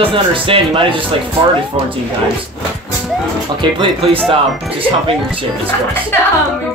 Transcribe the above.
Doesn't understand. You might have just like farted 14 times. Okay, please, please stop. Just humping the chair. It's gross.